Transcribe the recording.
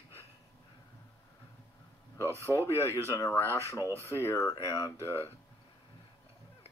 A phobia is an irrational fear, and